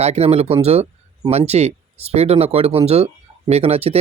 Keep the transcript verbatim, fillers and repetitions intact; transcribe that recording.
కాకినెమిలి పుంజు, మంచి స్పీడ్ ఉన్న కోడి పుంజు. మీకు నచ్చితే.